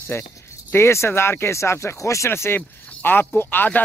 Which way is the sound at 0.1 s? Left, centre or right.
Left.